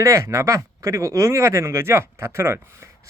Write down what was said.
나방, 그리고 응애가 되는 거죠. 다트롤.